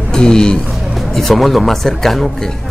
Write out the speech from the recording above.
Y somos lo más cercano que